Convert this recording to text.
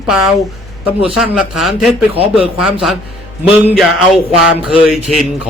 เปล่าตำรวจสร้างหลักฐานเท็จไปขอเบิกความศาลมึงอย่าเอาความเคยชิน